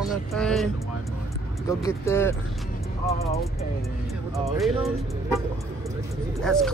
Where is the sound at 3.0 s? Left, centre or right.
Centre.